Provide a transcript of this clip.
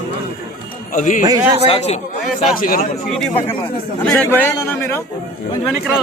అది సాక్షి సాక్షి కనపడుతుంది. మీరు కొంచెం వెనక్కి.